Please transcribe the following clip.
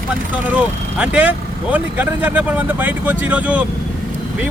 స్పందిస్తున్నారు. అంటే ఓన్లీ ఘటన జరిగినప్పుడు మంది బయటకు వచ్చి ఈరోజు మీ